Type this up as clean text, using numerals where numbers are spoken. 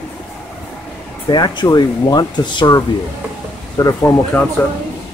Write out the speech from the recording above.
They actually want to serve you. Is that a formal concept?